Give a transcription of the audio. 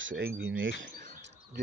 Irgendwie nicht.